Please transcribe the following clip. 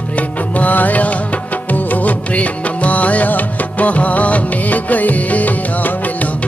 ප්‍රේම මායා ඕ ප්‍රේම මායා මහා මේඝයේ ආවෙලා.